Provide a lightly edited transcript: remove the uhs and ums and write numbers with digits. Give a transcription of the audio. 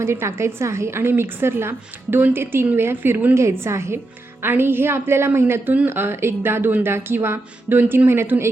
टाकायचं आहे आणि मिक्सरला 2 ते 3 वेळा फिरवून घ्यायचं आहे. आणि हे आपल्याला महिन्यातून एकदा, दोनदा किंवा 2-3 महिन्यातून.